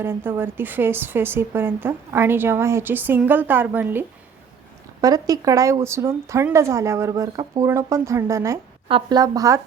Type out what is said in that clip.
वरती face face येईपर्यंत. आणि जेव्हा ह्याची सिंगल तार बनली, परत ती कढाई उचलून थंड झाल्यावर बरं का, पूर्ण पण थंड नाही, आपला भात.